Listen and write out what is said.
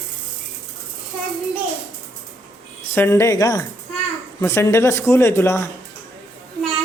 Sunday. Sunday आहे का? हा. मग संडेला स्कूल आहे तुला? नाही.